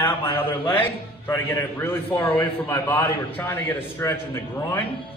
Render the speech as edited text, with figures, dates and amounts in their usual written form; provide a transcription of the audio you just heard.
Out my other leg, try to get it really far away from my body. We're trying to get a stretch in the groin.